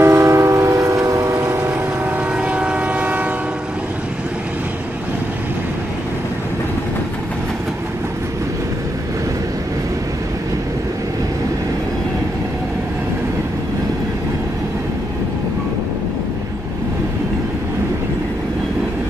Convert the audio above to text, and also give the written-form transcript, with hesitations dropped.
(no speech)